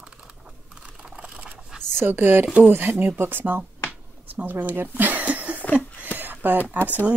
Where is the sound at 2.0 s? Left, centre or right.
Right.